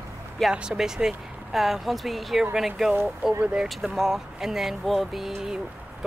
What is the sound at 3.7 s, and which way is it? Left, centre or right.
Speech, centre.